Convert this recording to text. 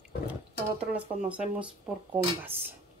Nosotros las conocemos por combas.